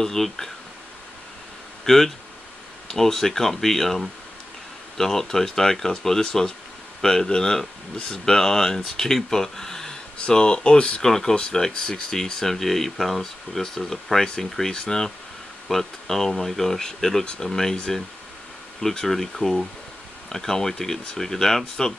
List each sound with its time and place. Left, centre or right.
0.0 s speech: centre
1.9 s speech: centre
10.1 s speech: left
11.0 s speech: centre